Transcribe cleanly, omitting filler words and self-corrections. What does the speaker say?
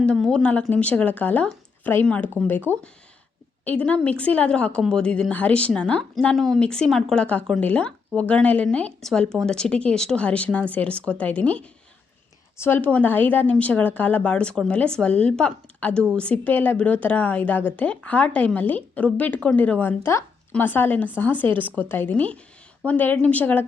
ಒಂದು 3-4 ನಿಮಿಷಗಳ ಕಾಲ ಫ್ರೈ ಮಾಡ್ಕೊಬೇಕು. ಇದನ್ನು ಮಿಕ್ಸಿಲಾದರೂ ಹಾಕ್ಕೊಬೋದು. ಇದನ್ನು ಅರಿಶಿಣನ ನಾನು ಮಿಕ್ಸಿ ಮಾಡ್ಕೊಳಕ್ಕೆ ಹಾಕ್ಕೊಂಡಿಲ್ಲ, ಒಗ್ಗರಣೆಯಲ್ಲೇ ಸ್ವಲ್ಪ ಒಂದು ಚಿಟಿಕೆಯಷ್ಟು ಅರಿಶಿಣ ಸೇರಿಸ್ಕೊತಾ ಇದ್ದೀನಿ. ಸ್ವಲ್ಪ ಒಂದು 5-6 ನಿಮಿಷಗಳ ಕಾಲ ಬಾಡಿಸ್ಕೊಂಡ್ಮೇಲೆ ಸ್ವಲ್ಪ ಅದು ಸಿಪ್ಪೆ ಎಲ್ಲ ಬಿಡೋ ಥರ ಇದಾಗುತ್ತೆ. ಆ ಟೈಮಲ್ಲಿ ರುಬ್ಬಿಟ್ಕೊಂಡಿರುವಂಥ ಮಸಾಲೆನೂ ಸಹ ಸೇರಿಸ್ಕೊತಾ ಇದ್ದೀನಿ. 1-2 ನಿಮಿಷಗಳ.